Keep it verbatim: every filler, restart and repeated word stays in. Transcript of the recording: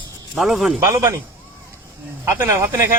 ভালো পানি। ভালো পানি। হাতে না, হাতে না।